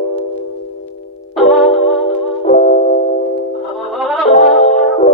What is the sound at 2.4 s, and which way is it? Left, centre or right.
Music, centre.